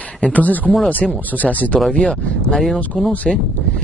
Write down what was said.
Entonces, ¿cómo lo hacemos? O sea, si todavía nadie nos conoce,